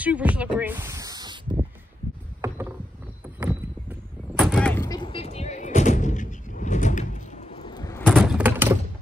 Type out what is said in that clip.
Super slippery. All right, 50-50 right here.